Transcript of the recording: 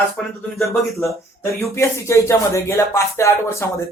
आजपर्यंत तुम्ही जर बघितलं तर युपीएससीच्या याच्यामध्ये गेल्या 5 ते 8 वर्षामध्ये.